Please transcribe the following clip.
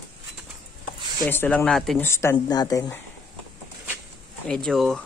Pwesto lang natin yung stand natin. Medyo